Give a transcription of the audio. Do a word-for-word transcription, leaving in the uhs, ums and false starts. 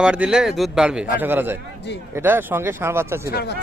খাবার দিলে দুধ বাড়বে আশা করা যায়। জি। এটা সঙ্গে ষাঁড় বাচ্চা ছিল।